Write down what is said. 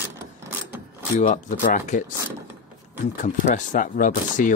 Do up the brackets and compress that rubber seal.